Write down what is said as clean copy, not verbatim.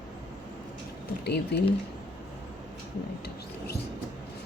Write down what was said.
The Devil, Knight of Swords.